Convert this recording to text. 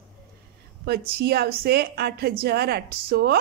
પછી આવશે 8800.